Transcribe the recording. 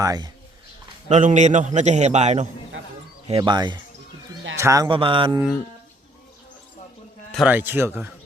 าย เนาะโรงเรียนเนาะ น่าจะแห่บ่ายเนาะ แห่บ่าย ช้างประมาณเท่าไหร่เชือกอะ